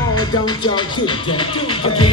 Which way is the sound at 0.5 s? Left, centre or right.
Centre.